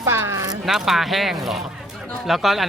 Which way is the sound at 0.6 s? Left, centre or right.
Centre.